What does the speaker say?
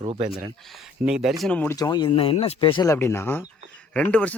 ரூபேந்திரன். இன்றைக்கி தரிசனம் முடித்தோம். என்ன ஸ்பெஷல் அப்படின்னா, 2 வருஷத்துக்கு.